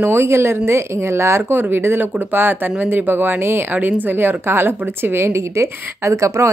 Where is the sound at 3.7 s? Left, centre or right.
Right.